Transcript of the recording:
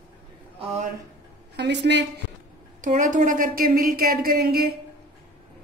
और हम इसमें थोड़ा थोड़ा करके मिल्क ऐड करेंगे।